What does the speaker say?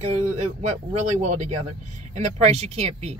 It went really well together. And the price you can't beat.